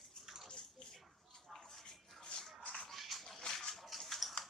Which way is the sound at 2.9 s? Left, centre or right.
Centre.